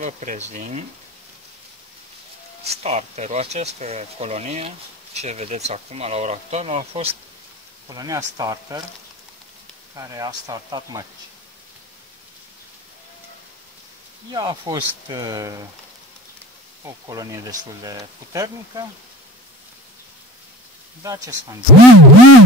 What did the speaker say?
Vă prezint starterul. Această colonie, ce vedeți acum la ora actuală, a fost colonia starter care a startat măci. Ea a fost o colonie destul de puternică, dar ce s-a întâmplat?